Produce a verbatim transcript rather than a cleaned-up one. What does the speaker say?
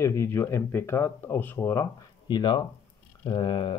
فيديو إم بي أربعة أو صورة إلى.